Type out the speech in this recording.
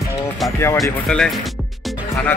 और काठियावाड़ी होटल है, खाना।